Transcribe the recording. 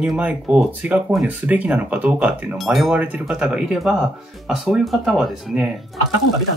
マイクを追加購入すべきなのかどうかっていうのを迷われている方がいれば、そういう方はですね、あった方がベター。